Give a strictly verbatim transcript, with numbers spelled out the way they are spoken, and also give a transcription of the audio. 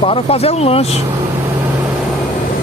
Para fazer um lanche.